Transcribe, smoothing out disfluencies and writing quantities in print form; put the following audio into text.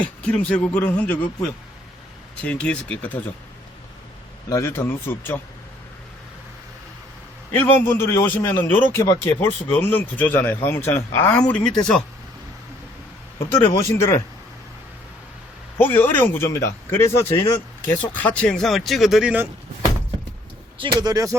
기름 새고 그런 흔적 없고요. 체인 케이스 깨끗하죠. 라디에이터 누수 없죠. 일반 분들이 오시면은 요렇게밖에 볼 수가 없는 구조잖아요. 화물차는 아무리 밑에서 엎드려 보신들을 보기 어려운 구조입니다. 그래서 저희는 계속 하체 영상을 찍어드려서.